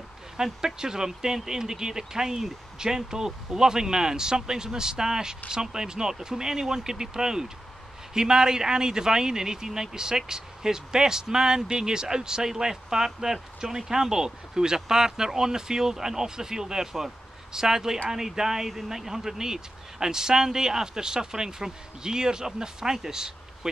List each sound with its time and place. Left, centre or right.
0.4 s speech: centre